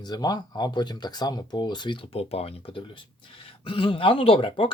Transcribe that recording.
Зима, а потім так само по світлу, по опаленню подивлюсь. А ну добре, поки.